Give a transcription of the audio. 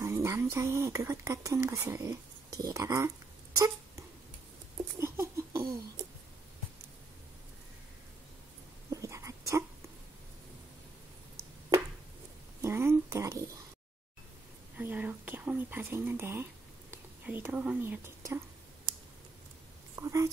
남자의 그것 같은 것을 뒤에다가 착! 여기다가 착! 이거는 대가리. 여기 이렇게 홈이 파져 있는데 여기도 홈이 이렇게 있죠? 꼽아.